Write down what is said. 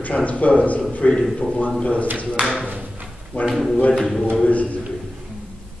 Transference of freedom from one person to another, when already all there is is grief.